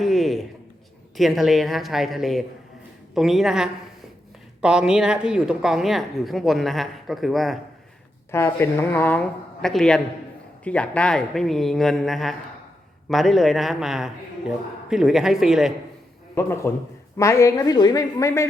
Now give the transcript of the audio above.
ที่ เทียนทะเลนะฮะชายทะเล ตรงนี้นะฮะ กองนี้นะฮะที่อยู่ตรงกองเนี้ยอยู่ข้างบนนะฮะก็คือว่า ถ้าเป็นน้องๆนักเรียนที่อยากได้ไม่มีเงินนะฮะ มาได้เลยนะฮะมาเดี๋ยวพี่หลุยแกให้ฟรีเลย รถมาขนมาเองนะพี่หลุยไม่